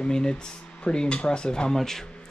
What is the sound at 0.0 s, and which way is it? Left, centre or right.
Speech, left.